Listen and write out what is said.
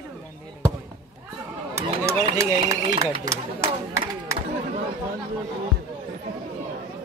ঠিক এই শট দিয়েছিল।